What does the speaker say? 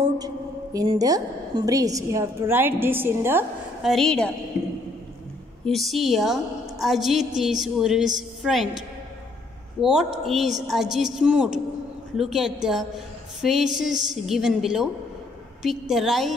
In the breeze. You have to write this in the reader. You see here, Ajit is Urvi's friend. What is Ajit's mood? Look at the faces given below. Pick the right